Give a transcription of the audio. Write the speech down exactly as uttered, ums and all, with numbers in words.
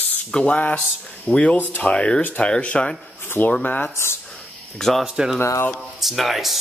Glass, wheels, tires, tire shine, floor mats, exhaust in and out. It's nice.